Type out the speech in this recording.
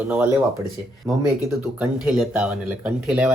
નવા લેવા પડશે. મમ્મીએ કીધું તું કંઠી લેતા આવવાને, એટલે કંઠી લેવા.